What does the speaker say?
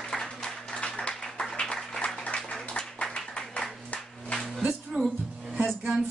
This group has gone